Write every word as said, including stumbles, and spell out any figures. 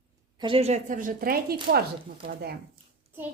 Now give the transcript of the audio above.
Кажи вже, це вже третій коржик ми кладемо.